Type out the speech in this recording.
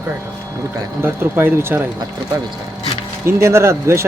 ಒಂದು 10 ರೂಪಾಯಿದು ವಿಚಾರ ಇದು. 10 ರೂಪಾಯಿ ವಿಚಾರ. ಹಿಂದೆನಾರ ದ್ವೇಷ.